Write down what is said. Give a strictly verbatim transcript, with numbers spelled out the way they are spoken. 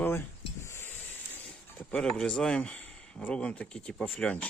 Тепер обрізаємо, робимо такі типа флянчики.